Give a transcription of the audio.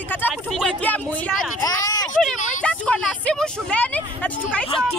Kataa kutuibia mtihani. Tulimuita, tuko na simu shuleni na tukaita.